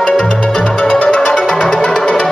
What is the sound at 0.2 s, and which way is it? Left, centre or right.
Music, left.